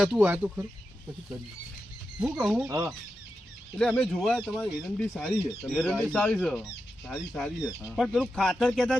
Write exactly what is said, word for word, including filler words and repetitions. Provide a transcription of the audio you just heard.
તું આ તો ખરો, પછી કરીએ. હું કહું હા. એટલે અમે જોવા, તમારી એરંડી સારી છે. તમે એરંડી સારી છે. સારી સારી છે. પણ પેલું ખાતર કેતા.